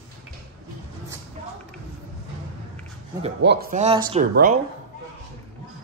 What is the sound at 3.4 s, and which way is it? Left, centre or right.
Speech, centre.